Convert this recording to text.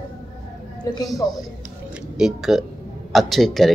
Looking forward. एक अच्छे character.